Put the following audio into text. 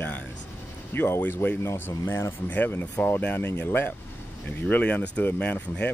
You're always waiting on some manna from heaven to fall down in your lap. And if you really understood manna from heaven,